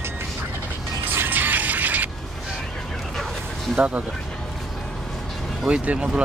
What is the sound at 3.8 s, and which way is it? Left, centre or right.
Speech, right.